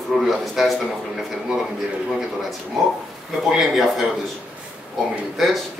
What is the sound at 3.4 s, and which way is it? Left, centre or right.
Speech, centre.